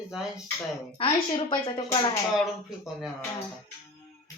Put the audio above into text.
80 आहे. 80 रुपयाचा तो कडा आहे. काढून फेकून देणार आता.